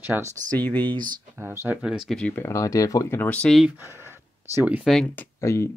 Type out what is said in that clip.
Chance to see these, so hopefully this gives you a bit of an idea of what you're going to receive. See what you think.